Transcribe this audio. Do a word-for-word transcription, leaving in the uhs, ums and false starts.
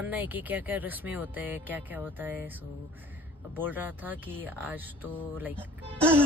जानना है कि क्या क्या रस्में होते हैं, क्या क्या होता है। सो बोल रहा था कि आज तो लाइक।